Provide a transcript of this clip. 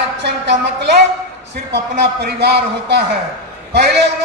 आरक्षण का मतलब सिर्फ अपना परिवार होता है। पहले।